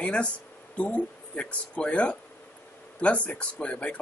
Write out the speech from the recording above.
Minus 2x square plus x square by.